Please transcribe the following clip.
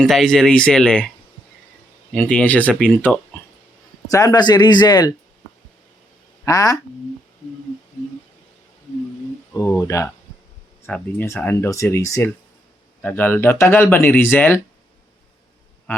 Hintay si Rizel eh. Hintayin siya sa pinto. Saan ba si Rizel? Ha? Oh, da. Sabi niya saan daw si Rizel. Tagal daw. Tagal ba ni Rizel?